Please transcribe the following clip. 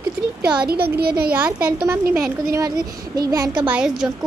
कितनी प्यारी लग रही है ना यार। पहले तो मैं अपनी बहन को देने वाली थी, मेरी बहन का बायस जंगकुक।